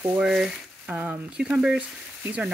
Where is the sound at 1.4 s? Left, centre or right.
Centre.